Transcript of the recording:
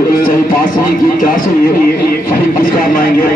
सही पास नहीं की, क्रॉस हुई, फहीम किसका आएंगे।